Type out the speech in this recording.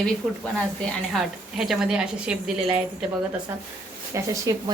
Baby food पण असते आणि हार्ट ह्याच्यामध्ये असे शेप दिलेले आहे. तिथे बघत असाल की अशा शेप.